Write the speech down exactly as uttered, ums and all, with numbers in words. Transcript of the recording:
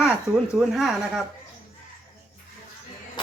ห้าศูนย์ศูนย์ห้า นะครับ